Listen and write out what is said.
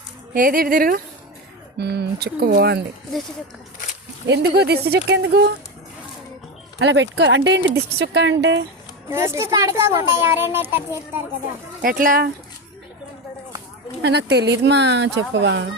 ఏది ఇటు తిరుగు. చుక్క బాగుంది. ఎందుకు దిష్టి చుక్క? ఎందుకు అలా పెట్టుకో అంటే ఏంటి దిష్టి చుక్క అంటే? దిష్టి పడుకోకుండా ఎవరైనా ఇట్లా చేస్తారు కదా. ఎట్లా? నాకు తెలియదు మా, చెప్పవా?